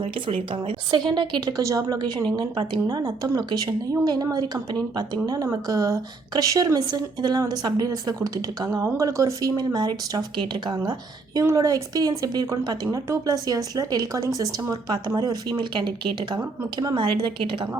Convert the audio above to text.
வரைக்கும் சொல்லியிருக்காங்க. செகண்டாக கேட்டிருக்க ஜாப் லொக்கேஷன் எங்கன்னு பார்த்தீங்கன்னா நத்தம் லொக்கேஷன். இவங்க என்ன மாதிரி கம்பெனின்னு பார்த்தீங்கன்னா நமக்கு க்ரஷர் மிஷின் இதெல்லாம் வந்து சப்டீலர்ஸில் கொடுத்துட்ருக்காங்க. அவங்களுக்கு ஒரு female married staff கேட்டிருக்காங்க. இவங்களோட எக்ஸ்பீரியன்ஸ் எப்படி இருக்கும்னு பார்த்தீங்கன்னா 2+ இயர்ஸில் telecalling system work பார்த்த மாதிரி ஒரு ஃபீமேல் கேண்டிடேட் கேட்டிருக்காங்க. முக்கியமாக மேரிட் தான் கேட்டிருக்காங்க.